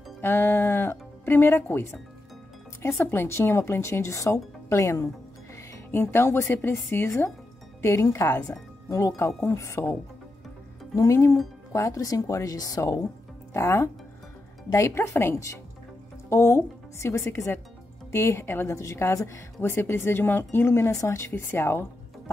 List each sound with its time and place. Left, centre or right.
0.2 s a woman's voice: left
5.9 s a woman's voice: left
8.5 s a woman's voice: left
11.0 s speech: left
13.5 s a woman's voice: left